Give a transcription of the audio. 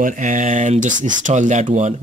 And just install that one.